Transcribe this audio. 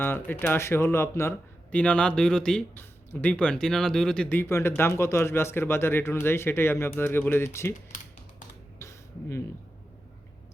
এটা আসে হলো আপনার 3 আনা 2 রতি 2 পয়েন্ট। 3 আনা 2 রতি 2 পয়েন্টের দাম কত আসবে আজকের বাজার রেট অনুযায়ী, সেটাই আমি আপনাদেরকে বলে দিচ্ছি।